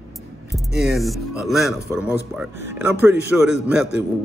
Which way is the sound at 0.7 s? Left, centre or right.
Centre.